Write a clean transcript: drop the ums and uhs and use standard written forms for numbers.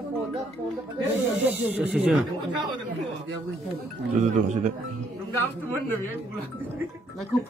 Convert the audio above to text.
ꯁꯤꯁꯦ꯫ To, to, to, ꯁꯤꯗ꯫